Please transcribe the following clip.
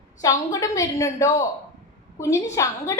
സങ്കടം വരുന്നുണ്ടോ കുഞ്ഞിന്? സങ്കടം.